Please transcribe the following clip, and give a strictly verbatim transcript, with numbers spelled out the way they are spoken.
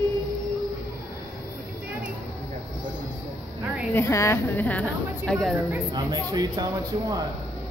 Look at Daddy. All right. I got him. I'll make sure you tell them what you want.